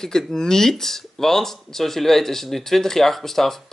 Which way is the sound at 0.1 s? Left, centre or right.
Centre.